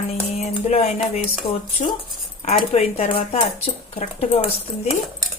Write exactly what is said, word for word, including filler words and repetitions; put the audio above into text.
ఎందులో అయినా వేసుకోవచ్చు. ఆరిపోయిన తర్వాత అచ్చు కరెక్ట్గా వస్తుంది.